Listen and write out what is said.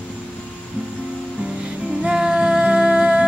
Na.